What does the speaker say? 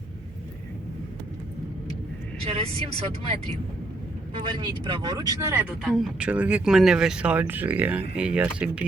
Через 700 метрів. Поверніть праворуч на Редута. Чоловік мене висаджує, і я собі.